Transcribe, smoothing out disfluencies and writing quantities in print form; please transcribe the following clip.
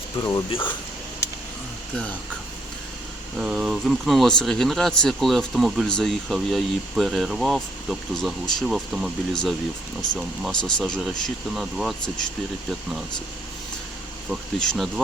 Пробіг. Так. Вимкнулася регенерація, коли автомобіль заїхав, я її перервав, тобто заглушив автомобіль і завів. Ось маса сажі розчитана 24,15. Фактично.